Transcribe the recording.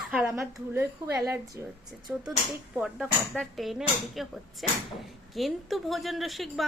আর আমার ধুলোয় খুব অ্যালার্জি হচ্ছে, চতুর্দিক পর্দা ফর্দা টেনে ওদিকে হচ্ছে। কিন্তু ভোজন রসিক।